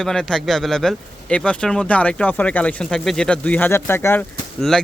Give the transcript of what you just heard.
পরিমাণে থাকবে অ্যাভেলেবেল। এই পাঁচটার মধ্যে আরেকটা অফারের কালেকশন থাকবে, যেটা 2000 টাকার।